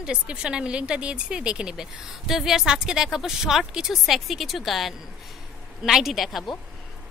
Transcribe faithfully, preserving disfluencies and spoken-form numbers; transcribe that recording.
ডিসক্রিপশনে আমি লিঙ্কটা দিয়েছি, দেখে নেবেন। তো ভিউয়ার্স, আজকে দেখাবো শর্ট কিছু সেক্সি কিছু নাইটি দেখাবো।